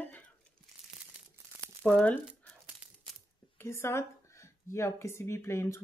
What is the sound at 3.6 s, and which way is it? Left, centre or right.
Speech, left.